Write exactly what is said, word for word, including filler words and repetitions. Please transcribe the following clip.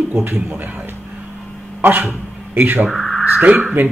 কঠিন মনে হয়। আসুন এইসব স্টেটমেন্ট।